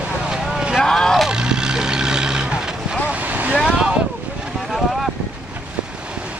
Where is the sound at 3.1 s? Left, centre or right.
Right.